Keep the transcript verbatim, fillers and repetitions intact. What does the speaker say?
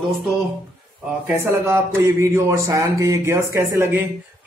दोस्तों आ, कैसा लगा आपको ये वीडियो और सायान के ये गियर्स कैसे लगे?